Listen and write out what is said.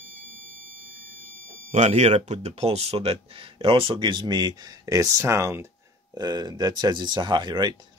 Well, here I put the pulse so that it also gives me a sound that says it's a high, right?